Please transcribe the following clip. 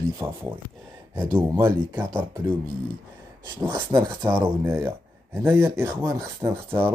Les favoris هادو هما les quatre premiers. شنو خصنا نختارو هنايا؟ هنايا الاخوان خصنا نختارو.